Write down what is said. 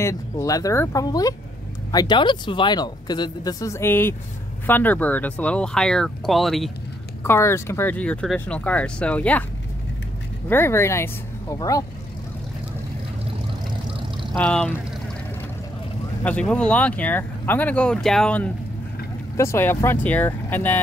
Leather, probably. I doubt it's vinyl, because this is a Thunderbird. It's a little higher quality cars compared to your traditional cars. So yeah, very, very nice overall. As we move along here, I'm gonna go down this way up front here, and then